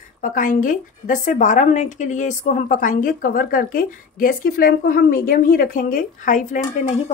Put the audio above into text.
पकाएंगे। 10 से 12 मिनट के लिए इसको हम पकाएंगे कवर करके। गैस की फ्लेम को हम मीडियम ही रखेंगे, हाई फ्लेम पे नहीं।